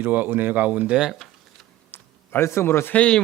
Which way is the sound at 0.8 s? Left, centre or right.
Centre.